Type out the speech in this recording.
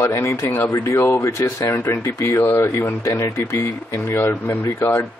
Or anything, a video which is 720p or even 1080p in your memory card.